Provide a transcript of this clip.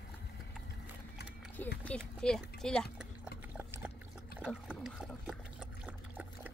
تیله، تیله، تیله، تیله.